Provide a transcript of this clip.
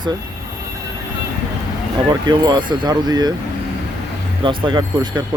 আবার কেউ আছে ঝাড়ু দিয়ে রাস্তাঘাট পরিষ্কার।